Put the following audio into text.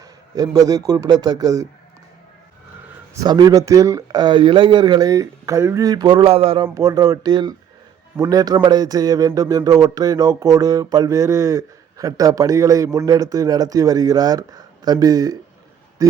என்பது குறிப்பிடத்தக்கது. சமீபத்தில் இளைஞர்களை கல்வி, பொருளாதாரம் போன்றவற்றில் முன்னேற்றமடைய செய்ய வேண்டும் என்ற ஒற்றை நோக்கோடு பல்வேறு கட்ட பணிகளை முன்னெடுத்து நடத்தி வருகிறார் தம்பி.